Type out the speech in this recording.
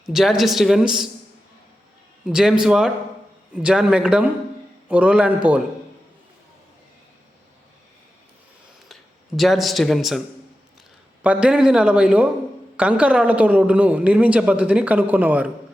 George Stevens, James Watt, John Macadam, Roland Pole. George Stephenson. 1840లో కంకర రాళ్లతో రోడ్డును నిర్మించే పద్ధతిని కనుక్కున్నవారు?